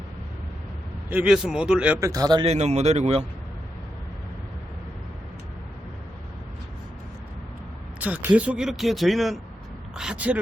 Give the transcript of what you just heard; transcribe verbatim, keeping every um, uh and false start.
ABS 모듈, 에어백 다 달려있는 모델이고요. 자, 계속 이렇게 저희는 하체를